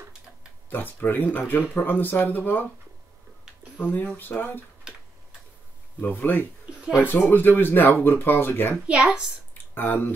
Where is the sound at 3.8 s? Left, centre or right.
Left.